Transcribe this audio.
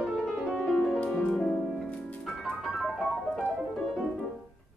(no speech)